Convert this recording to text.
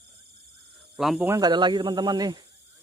Pelampungnya nggak ada lagi teman-teman nih.